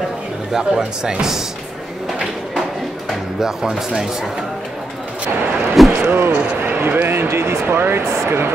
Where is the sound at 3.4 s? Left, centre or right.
Centre.